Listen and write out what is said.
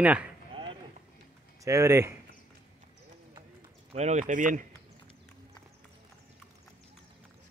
Chévere. Bueno, que esté bien.